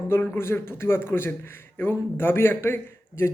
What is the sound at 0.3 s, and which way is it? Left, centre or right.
Speech, left.